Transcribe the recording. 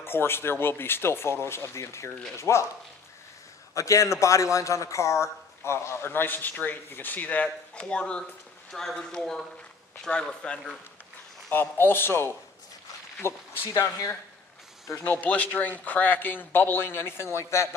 Of course, there will be still photos of the interior as well. Again, the body lines on the car are nice and straight. You can see that quarter, driver door, driver fender. Also, look, see down here? There's no blistering, cracking, bubbling, anything like that.